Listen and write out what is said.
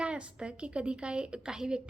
काय असतं की कधी काय काही व्यक्ती.